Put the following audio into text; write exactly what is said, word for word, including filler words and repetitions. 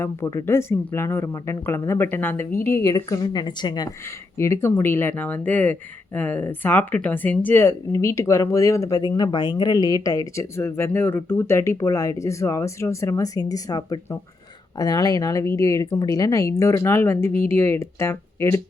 போட்டுட்டு சிம்பிளான ஒரு மட்டன் குழம்பு தான். பட் நான் அந்த வீடியோ எடுக்கணும்னு நினச்சேங்க, எடுக்க முடியல. நான் வந்து சாப்பிட்டுட்டோம். செஞ்சு வீட்டுக்கு வரும்போதே வந்து பார்த்திங்கன்னா பயங்கர லேட் ஆகிடுச்சு. ஸோ வந்து ஒரு டூ தேர்ட்டி போல் ஆகிடுச்சு. ஸோ அவசர அவசரமாக செஞ்சு சாப்பிட்டோம். அதனால் என்னால் வீடியோ எடுக்க முடியல. நான் இன்னொரு நாள் வந்து வீடியோ எடுத்தேன். எடுத்து.